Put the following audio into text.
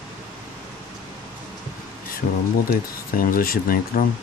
Все работает. Ставим защитный экран.